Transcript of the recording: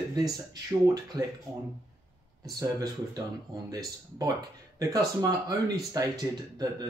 This short clip on the service we've done on this bike. The customer only stated that the